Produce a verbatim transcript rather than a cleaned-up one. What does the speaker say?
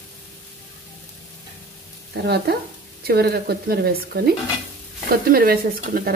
తర్వాత చివరిగా కొత్తిమీర వేసుకొని కొత్తిమీర వేసేసుకున్న తర్వాత.